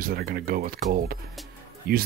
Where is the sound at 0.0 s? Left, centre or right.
Right.